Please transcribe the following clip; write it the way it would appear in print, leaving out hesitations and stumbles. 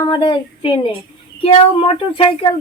আমাদের চেনে, কেউ মোটর সাইকেল।